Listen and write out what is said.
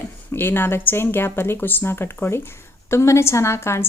ಈ 4 ಚೈನ್ ಗ್ಯಾಪಲ್ಲಿ ಕುಚ್ಚನ್ನ ಕಟ್ಕೊಳ್ಳಿ, ತುಂಬಾ ಚೆನ್ನಾಗಿ ಕಾಣಿಸುತ್ತೆ.